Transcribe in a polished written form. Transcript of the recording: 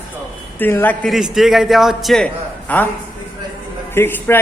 3 লাখ 30 দিয়ে গাড়ি দেওয়া হচ্ছে। হ্যাঁ, ফিক্সড।